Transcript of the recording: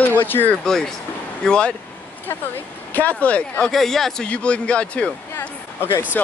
What's your beliefs? You're what? Catholic. Catholic. Yeah. Okay, yeah, so you believe in God too? Yes. Okay, so.